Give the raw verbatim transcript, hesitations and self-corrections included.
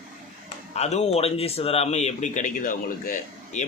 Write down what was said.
அதுவும் உடஞ்சி சிதறாமல் எப்படி கிடைக்குது அவங்களுக்கு?